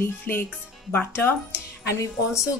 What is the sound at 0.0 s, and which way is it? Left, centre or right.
Speech, left.